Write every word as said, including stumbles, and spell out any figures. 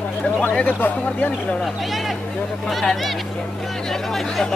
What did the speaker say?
एक दस ଟଙ୍କା ଦିଆ।